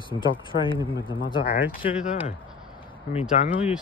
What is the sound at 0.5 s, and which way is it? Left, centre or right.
Speech, left.